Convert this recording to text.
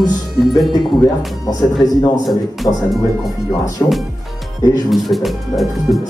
Une belle découverte dans cette résidence dans sa nouvelle configuration et je vous souhaite à tous de passer.